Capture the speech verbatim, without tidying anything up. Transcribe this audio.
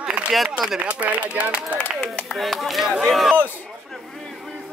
Es cierto, donde me va a pegar la llanta. Dos.